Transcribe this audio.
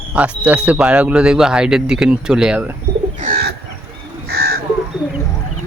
আস্তে আস্তে পায়রাগুলো দেখবে হাইটের দিকে চলে যাবে।